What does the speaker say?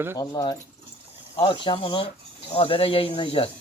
Vallahi akşam onu habere yayınlayacağız.